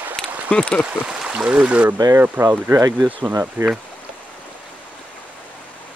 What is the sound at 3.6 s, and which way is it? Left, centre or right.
Speech, right.